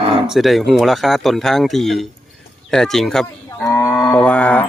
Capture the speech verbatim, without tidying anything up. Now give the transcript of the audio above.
สิได้ฮู้ราคาต้นทางที่ แท้จริงครับ เพราะว่า